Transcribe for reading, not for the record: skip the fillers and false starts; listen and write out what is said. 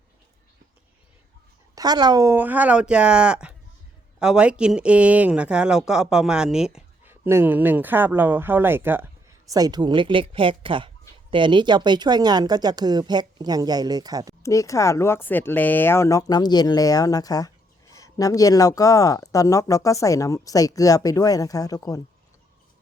ถ้าเราจะ เอาไว้กินเองนะคะ เราก็เอาประมาณนี้ หนึ่งคาบเราเท่าไหร่ก็ใส่ถุงเล็กๆแพ็คค่ะ แต่อันนี้จะเอาไปช่วยงานก็จะคือแพ็คอย่างใหญ่เลยค่ะ นี่ค่ะลวกเสร็จแล้วน็อกน้ำเย็นแล้วนะคะ น้ำเย็นเราก็ตอนน็อกเราก็ใส่เกลือไปด้วยนะคะ ทุกคน